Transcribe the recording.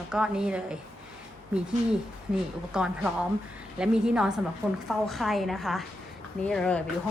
แล้วก็นี่เลย มีที่นี่อุปกรณ์พร้อม และมีที่นอนสำหรับคนเฝ้าไข้นะคะ นี่เลยไปดูห้อง